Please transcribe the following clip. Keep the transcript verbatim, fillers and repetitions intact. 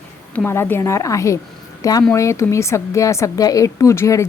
तुम्हाला देणार आहे. त्यामुळे तुम्ही सगळ्या सगळ्या ए टू झेड.